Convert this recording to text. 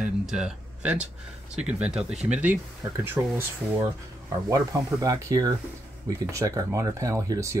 And vent, so you can vent out the humidity. Our controls for our water pump are back here. We can check our monitor panel here to see